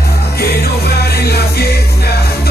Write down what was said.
Que no paren la fiesta.